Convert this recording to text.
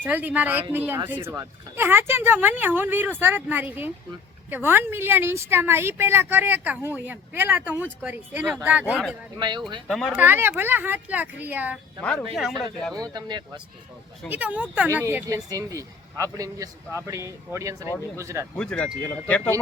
જલ્દી મારા 1 મિલિયન થઈ જાય. આશીર્વાદ ખાલી. એ હાચે ને, જો મન્યા, હું ને વીરુ શરત મારી છે કે 1 મિલિયન ઇન્સ્ટામાં ઈ પેલા કરે કે હું એમ? પેલા તો હું જ કરીશ, એને હું દા દઈ દેવાની. એમાં એવું છે. તમારે તારે ભલા 7 લાખ રહ્યા. મારું ક્યાં હમણાંથી આવે? હું તમને એક વસ્તુ કહું ભાઈ. ઈ તો મૂકતો નથી એટલે. એની audience Hindi, આપણી ઓડિયન્સ ગુજરાતી. ગુજરાતી એટલે ફેર તો.